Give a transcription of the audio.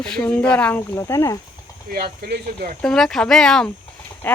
সুন্দর আমগুলো, তাই না? তোমরা খাবে আম?